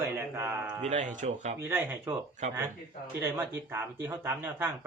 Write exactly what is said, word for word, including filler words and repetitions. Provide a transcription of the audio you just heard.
แล้วก็ วิไลให้โชคครับ วิไลให้โชค ครับผม นะที่ได้มาติดตามที่เขาตามแนวทาง